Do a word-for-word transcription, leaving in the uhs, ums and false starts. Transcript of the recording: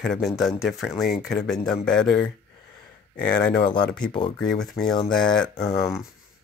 Could have been done differently and could have been done better. And I know a lot of people agree with me on that. Um,